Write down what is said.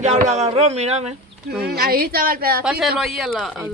Ya lo agarró, mírame. Ahí estaba el pedacito. Páselo ahí a la...